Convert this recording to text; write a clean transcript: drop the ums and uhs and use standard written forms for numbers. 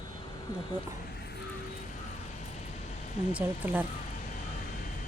Dabu. மஞ்சள் colour.